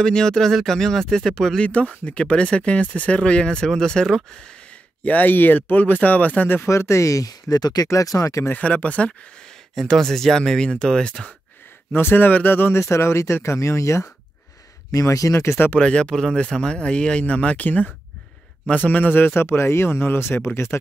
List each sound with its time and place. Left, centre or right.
0.0 s speech: centre
1.6 s speech: left
5.0 s speech: left
6.4 s speech: left
6.7 s speech: left
7.5 s speech: centre
7.9 s speech: left
8.5 s speech: left
9.8 s speech: centre
11.9 s a man's voice: left
12.7 s speech: left
15.8 s speech: centre
18.8 s a man's voice: left